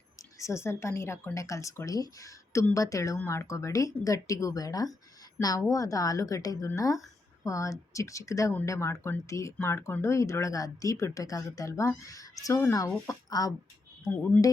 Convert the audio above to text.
So ಸ್ವಲ್ಪ ನೀರು ಹಾಕ್ಕೊಂಡೆ ಕಲಿಸ್ಕೊಳ್ಳಿ. ತುಂಬ ತೆಳುವು ಮಾಡ್ಕೋಬೇಡಿ, ಗಟ್ಟಿಗೂ ಬೇಡ. ನಾವು ಅದು ಆಲೂಗಡ್ಡೆದನ್ನು ಚಿಕ್ಕ ಚಿಕ್ಕದಾಗಿ ಉಂಡೆ ಮಾಡಿಕೊಂಡು ಇದ್ರೊಳಗೆ ಅದ್ದಿ ಬಿಡಬೇಕಾಗುತ್ತಲ್ವ. ಸೊ ನಾವು ಆ ಉಂಡೆ.